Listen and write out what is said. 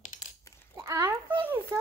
The airplane is so